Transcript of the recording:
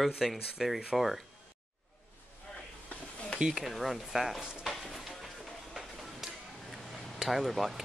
Things very far. He can run fast. Tylerbot